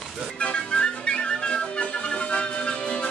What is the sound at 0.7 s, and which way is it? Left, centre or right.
Music, left.